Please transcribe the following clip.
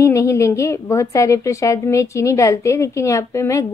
नहीं लेंगे। बहुत सारे प्रसाद में चीनी डालते हैं, लेकिन यहाँ पे मैं